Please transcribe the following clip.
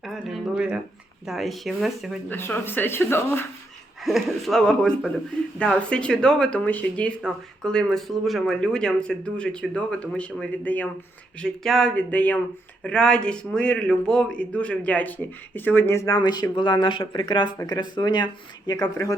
Алілуя. Да, і ще в нас сьогодні. Що, все чудово. Слава Господу. Да, все чудово, тому що дійсно, коли ми служимо людям, це дуже чудово, тому що ми віддаємо життя, віддаємо радість, мир, любов і дуже вдячні. І сьогодні з нами ще була наша прекрасна красуня, яка приготувала.